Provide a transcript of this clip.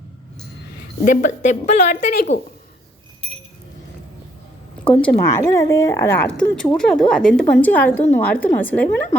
దెబ్బలు దెబ్బలు ఆడితే నీకు కొంచెం ఆగరాదే. అది ఆడుతుంది చూడరాదు, అది ఎంత మంచిగా ఆడుతుంది. నువ్వు ఆడుతున్నావు అసలు ఏమైనా?